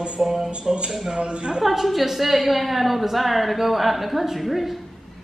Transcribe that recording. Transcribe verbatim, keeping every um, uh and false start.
No phones, no technology. I thought you just said you ain't had no desire to go out in the country, Chris.